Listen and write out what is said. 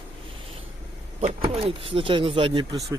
Парктронік, звичайно, задній присутній.